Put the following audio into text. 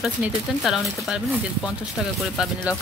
নিতে চান তারাও নিতে পারবেন। এই যে 50 টাকা করে পাবেন।